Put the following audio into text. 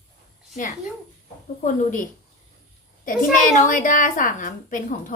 เนี่ย ทุกคนดูดิ แต่ที่แม่น้องไอด้าสั่งอ่ะเป็นของ